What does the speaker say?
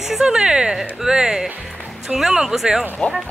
시선을 왜 정면만 보세요? 어?